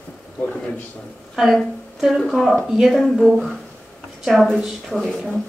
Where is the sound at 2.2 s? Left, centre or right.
Centre.